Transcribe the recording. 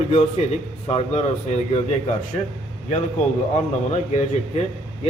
Görseydik sargılar arasında ya da gövdeye karşı yanık olduğu anlamına gelecekti.